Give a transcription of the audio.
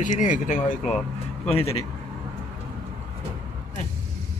Sini kita tengok air keluar. Cuba ni tadi.